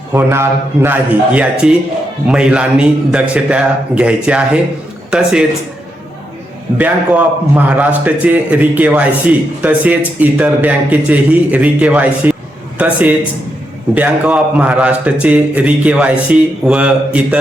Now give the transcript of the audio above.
होणार नाही, याची महिलांनी दक्षता घ्यायची आहे. तसेच बँक ऑफ महाराष्ट्रचे रिकेवायसी तसेच इतर बँकेचेही रिकेवायसी, तसेच बँक ऑफ महाराष्ट्रचे रिकेवायसी व इतर.